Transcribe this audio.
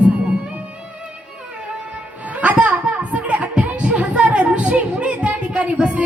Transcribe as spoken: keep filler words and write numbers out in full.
झाला. आता सगळे अठ्ठ्याऐंशी हजार ऋषी मुनी त्या ठिकाणी बसले.